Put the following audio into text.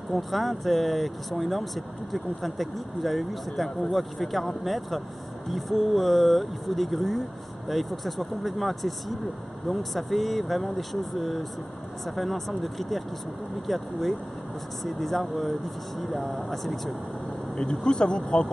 Contraintes qui sont énormes, c'est toutes les contraintes techniques. Vous avez vu, c'est un convoi qui fait 40 mètres. Il faut des grues, il faut que ça soit complètement accessible. Donc ça fait vraiment des choses, ça fait un ensemble de critères qui sont compliqués à trouver parce que c'est des arbres difficiles à sélectionner. Et du coup, ça vous prend